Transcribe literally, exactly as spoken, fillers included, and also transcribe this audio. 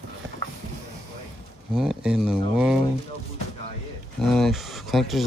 What in the world? Uh, collector's.